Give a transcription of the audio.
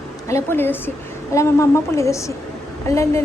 আল্লাহ পড়ে যাচ্ছি, আল্লাহ আমার মাম্মা পড়ে যাচ্ছি, আল্লাহ।